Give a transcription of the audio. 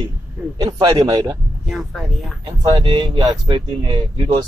In Friday, my dear. Yeah, Friday, yeah. In Friday, we are expecting videos.